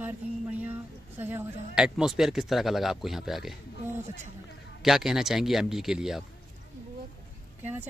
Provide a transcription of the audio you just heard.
Parking बढ़िया सजा हो जाए। एटमॉस्फेयर किस तरह का लगा आपको यहाँ पे आके? बहुत अच्छा लगा। क्या कहना चाहेंगी एमडी के लिए आप? कहना।